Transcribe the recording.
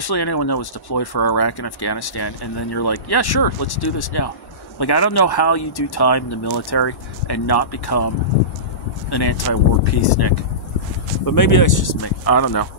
Especially anyone that was deployed for Iraq and Afghanistan, and then you're like, yeah, sure, let's do this now. Like, I don't know how you do time in the military and not become an anti-war peacenik. But maybe that's just me. I don't know.